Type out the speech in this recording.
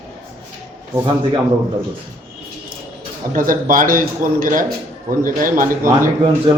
ওখান থেকে আমরা উদ্ধার করছি। আপনাদের বাড়ি কোন গ্রাম, কোন জায়গায়? মানিকগঞ্জ। মানিকগঞ্জ।